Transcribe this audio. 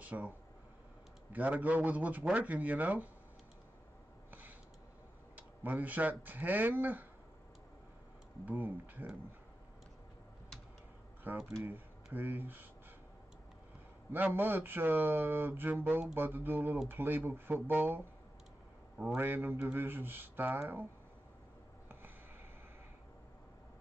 So, got to go with what's working, you know. Money shot 10. Boom, 10. Copy, paste. Not much, Jimbo, about to do a little playbook football. Random division style.